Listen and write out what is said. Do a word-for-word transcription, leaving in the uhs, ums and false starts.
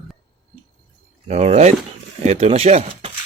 Alright, ito na siya.